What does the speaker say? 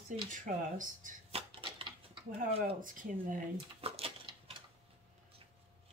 Through trust. Well, how else can they?